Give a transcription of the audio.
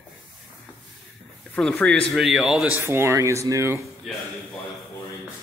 From the previous video, all this flooring is new. Yeah, new vinyl flooring.